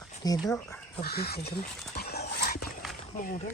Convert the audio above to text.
เห็นเนาะ เอาไปเห็นกัน เป็นหมู่เลย เป็นหมู่เด้อ